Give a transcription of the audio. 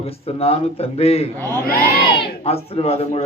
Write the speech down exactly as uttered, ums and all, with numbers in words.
ఇస్తున్నాను తండ్రి. ఆశీర్వాదం కూడా.